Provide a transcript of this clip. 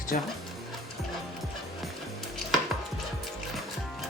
Sıkacağım.